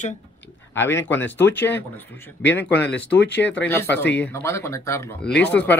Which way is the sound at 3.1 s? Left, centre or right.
Left.